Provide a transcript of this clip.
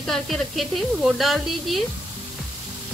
करके रखे थे वो डाल दीजिए।